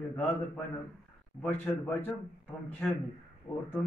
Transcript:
یہِ گازٕر پنٛنٮ۪ن بۄچھِ ہَتۍ بَچَن، تِم کھٮ۪ن یہِ۔ اور تِم۔